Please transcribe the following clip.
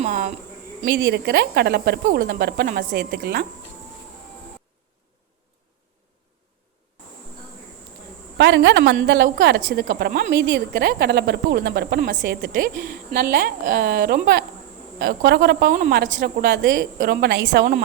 மீதி இருக்கிற கடலைப்பருப்பு உளுந்தம்பருப்பை நம்ம சேர்த்துக்கலாம். பாருங்கள், நம்ம அந்த அளவுக்கு அரைச்சதுக்கப்புறமா மீதி இருக்கிற கடலைப்பருப்பு உளுந்தம்பருப்பை நம்ம சேர்த்துட்டு நல்லா ரொம்ப கொரகொரப்பாகவும் நம்ம அரைச்சிடக்கூடாது, ரொம்ப நைஸாகவும் நம்ம.